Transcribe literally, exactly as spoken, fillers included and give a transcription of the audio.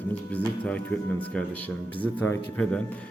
Bizi takip etmeniz kardeşlerim. Bizi takip eden